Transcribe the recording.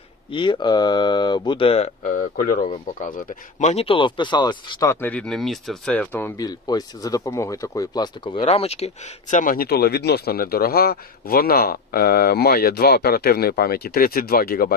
І буде кольоровим показувати. Магнітола вписалась в штатне рідне місце в цей автомобіль ось за допомогою такої пластикової рамочки. Ця магнітола відносно недорога, вона має два оперативної пам'яті, 32 ГБ.